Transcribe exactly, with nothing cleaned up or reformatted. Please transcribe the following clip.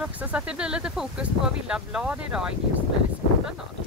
Också, så att det blir lite fokus på vilda blad idag just med recepten då.